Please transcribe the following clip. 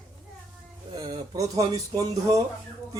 প্রথম স্কন্ধ।